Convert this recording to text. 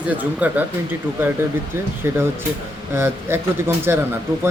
যে ঝুমকাটা 22 ক্যারেটের ভিতরে, সেটা হচ্ছে এক রতি কম 4 আনা, 2.